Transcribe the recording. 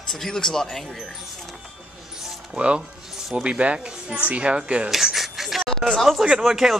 So he looks a lot angrier. Well, we'll be back and see how it goes. Let's look at what Caleb.